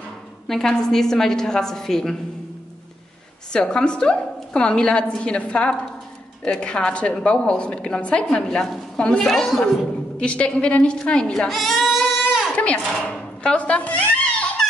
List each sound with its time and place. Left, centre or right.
0.5 s a woman's voice: centre
3.5 s a woman's voice: centre
9.3 s a woman's voice: centre
10.1 s a woman's voice: left
11.3 s speech: centre
12.3 s a sound: centre
12.5 s a sound: left
13.0 s speech: left